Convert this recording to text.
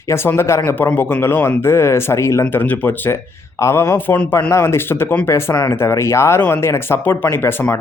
என் சொந்தக்காரங்க புறம்போக்குங்களும் வந்து சரியில்லைன்னு தெரிஞ்சு போச்சு. அவன் அவன் ஃபோன் பண்ணால் வந்து இஷ்டத்துக்கும் பேசுகிறானே தவிர யாரும் வந்து எனக்கு சப்போர்ட் பண்ணி பேச மாட்டான்.